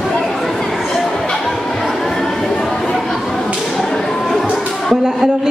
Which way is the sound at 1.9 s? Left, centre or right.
Centre.